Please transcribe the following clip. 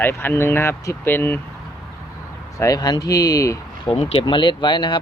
ายพันธุ์หนึ่งนะครับ ที่เป็น สายพันธุ์ที่ผมเก็บเมล็ดไว้นะครับ